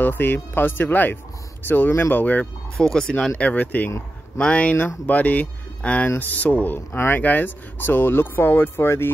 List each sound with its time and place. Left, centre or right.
0.0 s speech: left
2.8 s speech: centre
3.3 s speech: left